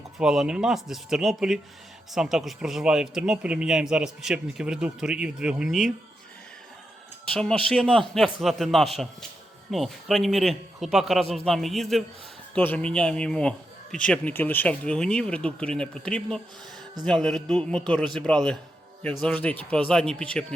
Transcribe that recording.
Купувала не в нас, десь в Тернополі. Сам також проживаю в Тернополі. Міняємо зараз підшипники в редукторі і в двигуні. Наша машина, як сказати, наша. Ну, в крайній мірі, хлопака разом з нами їздив. Теж міняємо йому підшипники лише в двигуні, в редукторі не потрібно. Зняли мотор, розібрали, як завжди, типу, задній підшипник.